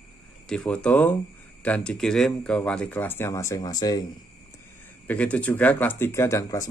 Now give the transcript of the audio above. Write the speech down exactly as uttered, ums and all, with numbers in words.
Difoto dan dikirim ke wali kelasnya masing-masing. Begitu juga kelas tiga dan kelas.